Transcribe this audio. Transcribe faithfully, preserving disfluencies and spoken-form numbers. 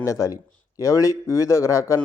आली. यावेळी विविध ग्राहकांना.